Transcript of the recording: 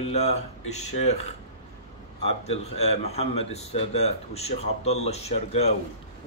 الله الشيخ محمد السادات والشيخ عبد الله الشرقاوي.